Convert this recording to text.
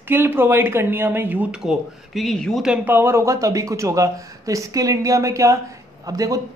Skill provide करनी है हमें यूथ को, क्योंकि यूथ एम्पावर होगा तभी कुछ होगा। तो स्किल इंडिया में क्या, अब देखो।